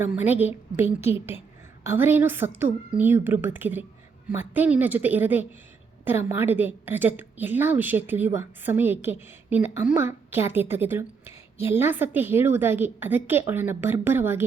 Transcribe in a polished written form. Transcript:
ಮನೆಗೆ ಬೆಂಕಿ ಇಟ್ಟೆ. ಅವರೇನೋ ಸತ್ತು ನೀವಿಬ್ಬರು ಬದುಕಿದ್ರಿ. ಮತ್ತೆ ನಿನ್ನ ಜೊತೆ ಇರದೆ ಥರ ಮಾಡಿದೆ ರಜತ್. ಎಲ್ಲ ವಿಷಯ ತಿಳಿಯುವ ಸಮಯಕ್ಕೆ ನಿನ್ನ ಅಮ್ಮ ಖ್ಯಾತೆ ತೆಗೆದಳು. ಎಲ್ಲ ಸತ್ಯ ಹೇಳುವುದಾಗಿ ಅದಕ್ಕೆ ಅವಳನ್ನು ಬರ್ಬರವಾಗಿ.